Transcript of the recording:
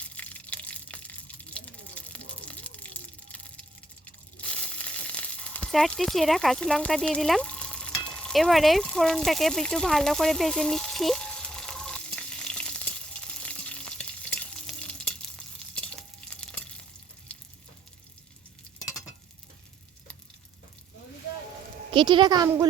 চারটে চেরা কাঁচা লঙ্কা দিয়ে দিলাম। এবারে ফোড়নটাকে একটু ভালো করে ভেজে নিচ্ছি। কেটে রাখা আমগুলো।